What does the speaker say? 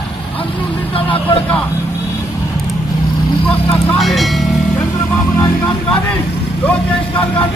అన్నుండి నా కొడక. ఇంకొకసారి చంద్రబాబు నాయుడు గారు కానీ లోకేష్ గారు కానీ.